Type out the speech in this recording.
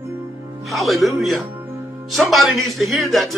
Hallelujah. Somebody needs to hear that.